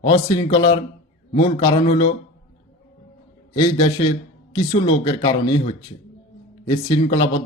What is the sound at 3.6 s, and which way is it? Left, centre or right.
A man's voice, centre.